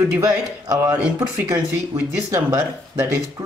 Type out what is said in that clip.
Divide our input frequency with this number, that is 2.